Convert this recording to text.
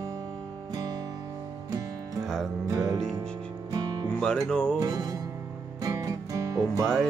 ハンガリー生まれのお前。